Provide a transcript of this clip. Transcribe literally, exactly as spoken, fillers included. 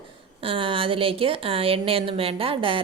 അതിലേക്ക് എണ്ണയൊന്നും വേണ്ട.